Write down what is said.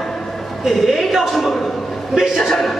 এইটা অসম্ভব, বিশ্বাস হয় না।